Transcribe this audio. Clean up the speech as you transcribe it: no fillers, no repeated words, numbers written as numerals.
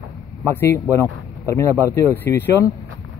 Maxi, bueno, termina el partido de exhibición.